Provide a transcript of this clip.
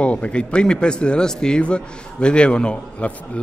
Perché i primi pezzi della Steve vedevano la